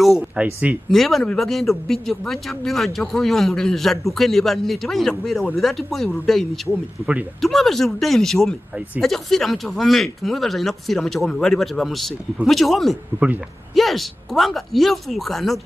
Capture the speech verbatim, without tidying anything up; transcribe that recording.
I see. Naye bano bebagenda obijja bajja bibajjako omulenzi adduke ne banne, tebayinza kubeera wano. That boy will die in kihome. Mpulira. Tumwebaze will die in kihome. I see. Ajja kufiira mu kihome. Tumwebaze alina kufiira mu kihome, bali batebamusse mu kihome. Mpulira. Yes, kubanga if you cannot.